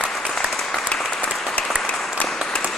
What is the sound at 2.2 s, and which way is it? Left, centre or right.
Applause, left.